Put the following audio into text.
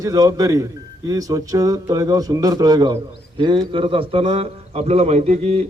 जबाबदारी की स्वच्छ तळेगाव सुंदर तळेगाव हे करत असताना आपल्याला माहिती आहे की.